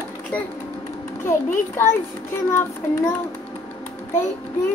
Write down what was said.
Okay, these guys came out for no. These.